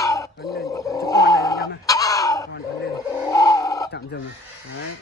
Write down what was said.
Ấn lên chữ on đây anh em này. On ấn lên. Tạm dừng này. Đấy.